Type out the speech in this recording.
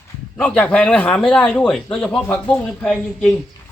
นอกจากแพงแล้วหาไม่ได้ด้วย โดยเฉพาะผักบุ้งนี่แพงจริงๆ